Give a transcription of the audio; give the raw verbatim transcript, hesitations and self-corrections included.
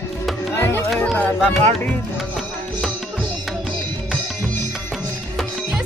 La party.